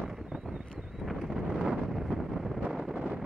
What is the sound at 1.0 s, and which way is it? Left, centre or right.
Wind noise, centre.